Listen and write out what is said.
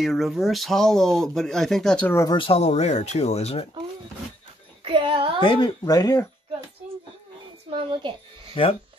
Reverse holo, but I think that's a reverse holo rare too, isn't it? Oh, girl. Baby, right here. Mom, look at. Yep.